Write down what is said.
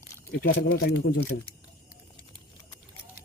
একটু আসার গেল, তাই ওরকম জ্বলছে না।